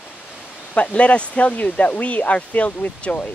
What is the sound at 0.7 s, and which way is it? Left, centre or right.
Speech, left.